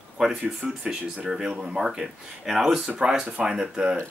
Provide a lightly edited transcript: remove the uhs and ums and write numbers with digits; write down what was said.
Quite a few food fishes that are available in the market. And I was surprised to find that the